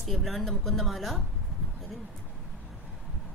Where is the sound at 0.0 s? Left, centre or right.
Centre.